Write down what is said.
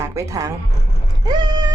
ากไปทาง